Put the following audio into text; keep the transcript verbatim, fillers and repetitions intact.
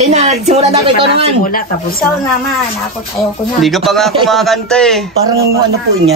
Na, nagsimula na ako, ikaw naman. Simula, tapos Ikaw naman, ako ayaw ko na. Hindi ka pa nga kumakanta eh. Parang ano po niya.